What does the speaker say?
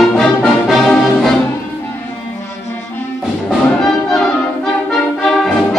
(no speech)